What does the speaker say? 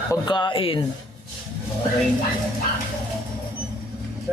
Pagkain.